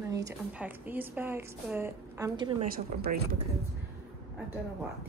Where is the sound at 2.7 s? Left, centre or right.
Right.